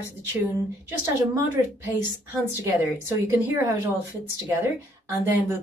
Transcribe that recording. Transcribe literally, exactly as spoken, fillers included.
The tune just at a moderate pace, hands together, so you can hear how it all fits together, and then we'll